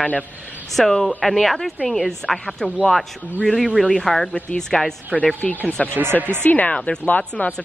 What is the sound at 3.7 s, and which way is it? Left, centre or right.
A woman's voice, centre.